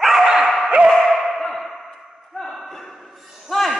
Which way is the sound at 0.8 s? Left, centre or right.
Centre.